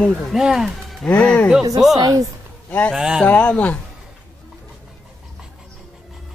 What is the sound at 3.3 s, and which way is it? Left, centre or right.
Speech, centre.